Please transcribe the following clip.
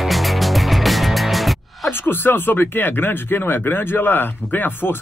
A discussão sobre quem é grande e quem não é grande, ela ganha força.